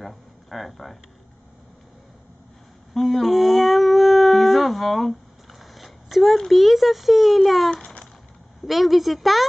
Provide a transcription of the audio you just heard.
Alright, bye. Ei, amor. Bisavó. Sua bisa, filha. Vem visitar?